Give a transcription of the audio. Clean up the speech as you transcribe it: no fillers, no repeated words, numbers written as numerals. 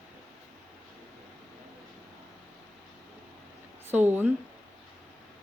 0